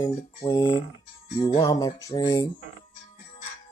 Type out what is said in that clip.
The queen, you are my dream.